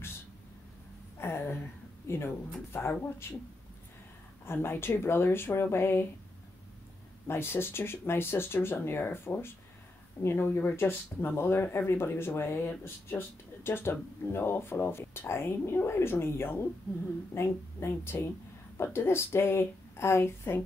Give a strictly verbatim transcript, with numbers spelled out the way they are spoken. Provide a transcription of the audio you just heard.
Uh, you know, fire watching. And my two brothers were away. My sisters, my sister was on the Air Force. And you know, you were just, my mother, everybody was away. It was just, just a, an awful, awful time. You know, I was only young, Mm-hmm. nine, nineteen. But to this day, I think.